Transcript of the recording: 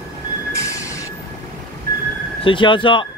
1724。